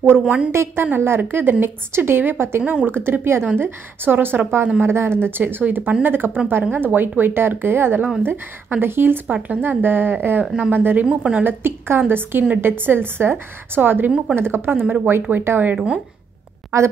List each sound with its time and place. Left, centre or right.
0.5 s speech: right
0.9 s a woman's voice: right
2.6 s a woman's voice: right
2.9 s a woman's voice: right
5.4 s a woman's voice: right
10.4 s a woman's voice: right
10.7 s a woman's voice: right
11.1 s a woman's voice: right
11.4 s a woman's voice: right
14.3 s a woman's voice: right
15.7 s a woman's voice: right